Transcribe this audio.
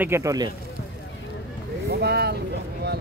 केटोले।